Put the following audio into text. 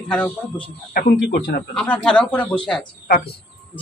ঘেরাও করে বসে থাকবো। এখন কি করছেন আপনারা? আমরা ঘেরাও করে বসে আছি। কাকে?